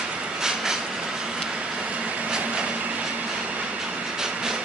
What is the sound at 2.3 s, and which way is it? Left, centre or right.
Vehicle, right.